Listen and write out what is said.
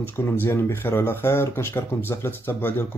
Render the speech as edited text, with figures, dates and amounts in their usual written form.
تكونوا مزيانين بخير وعلى خير. وكنشكركم بزاف على التتبع ديالكم.